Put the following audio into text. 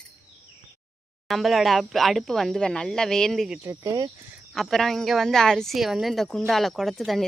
நம்மளோட அடுப்பு வந்து நல்லா வேந்துக்கிட்டு இருக்கு. அப்புறம் இங்கே வந்து அரிசியை வந்து இந்த குண்டால குடத்து தண்ணி.